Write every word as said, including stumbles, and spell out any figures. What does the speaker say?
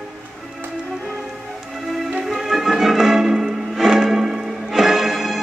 (no speech)